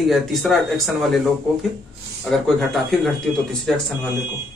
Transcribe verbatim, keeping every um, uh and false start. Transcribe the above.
तीसरा एक्शन वाले लोग को फिर अगर कोई घटना फिर घटती है तो तीसरे एक्शन वाले को।